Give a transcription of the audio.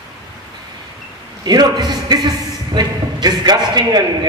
You know, this is like disgusting and, you